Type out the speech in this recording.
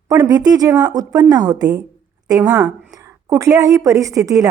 पण भीती जेव्हा उत्पन्न होते तेव्हा कुठल्याही परिस्थितीला.